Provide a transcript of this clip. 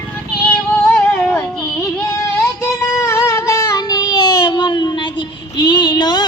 నీవు జీవించినా గాని ఏమున్నది ఈ.